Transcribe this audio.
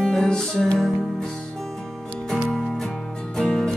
Innocence.